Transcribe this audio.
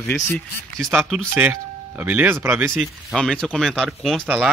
Ver se está tudo certo, tá beleza? Para ver se realmente seu comentário consta lá.